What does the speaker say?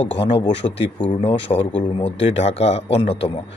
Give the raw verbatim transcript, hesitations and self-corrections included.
ঘনবসতিপূর্ণ শহরগুলোর মধ্যে ঢাকা অন্যতম।